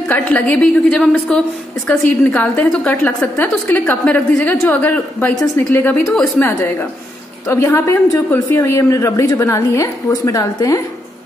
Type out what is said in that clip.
Cut लगे भी, क्योंकि जब हम इसका सीड निकालते हैं तो कट लग सकता है, तो उसके लिए कप में रख दीजिएगा, जो अगर बाई चांस निकलेगा भी तो वो इसमें आ जाएगा। तो अब यहाँ पे हम जो कुल्फी ये हमने रबड़ी जो बना ली है वो इसमें डालते हैं।